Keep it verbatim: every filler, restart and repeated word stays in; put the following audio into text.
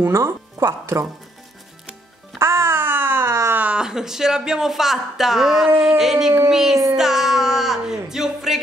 uno, quattro. Ah, ce l'abbiamo fatta! Yeah! Enigmista! Ti ho fregato.